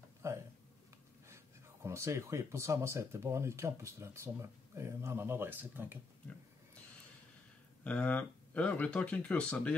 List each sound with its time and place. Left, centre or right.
0.2 s speech: right
7.8 s speech: centre